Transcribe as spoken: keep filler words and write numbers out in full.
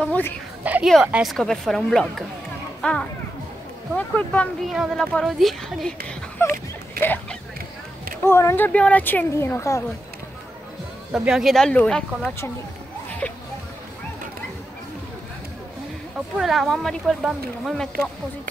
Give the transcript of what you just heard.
Motivo. Io esco per fare un vlog. Ah, come quel bambino della parodia di... Oh, non abbiamo l'accendino, cavolo. Dobbiamo chiedere a lui. Ecco l'accendino. Oppure la mamma di quel bambino. Ma mi metto posizione.